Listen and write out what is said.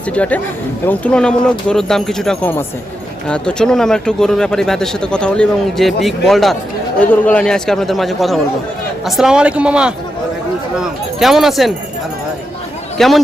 City হাটে এবং তুলনামূলক গরুর দাম কিছুটা কম আছে। তো চলুন আমরা একটু গরুর ব্যাপারে ভাইদের সাথে কথা বলি এবং যে বিগ বল্ডার এই গরুগুলো নিয়ে আজকে আপনাদের মাঝে কথা বলবো। আসসালামু আলাইকুম মামা, কেমন আছেন? কেমন?